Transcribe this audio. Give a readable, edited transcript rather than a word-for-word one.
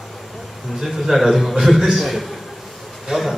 我们先坐下来聊天好了。对，不要。